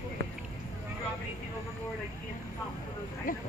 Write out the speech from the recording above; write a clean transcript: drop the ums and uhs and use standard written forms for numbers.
If you drop anything overboard, I can't account for those items.